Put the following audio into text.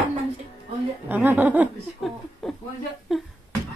おいで。おいで。